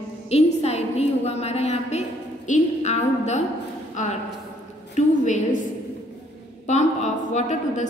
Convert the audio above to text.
Inside नहीं होगा हमारा यहाँ पे, in out the earth. Two wells pump of water to the